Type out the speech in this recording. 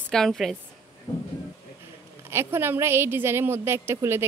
Discount price. এখন আমরা এই ডিজাইনের মধ্যে একটা খুলে।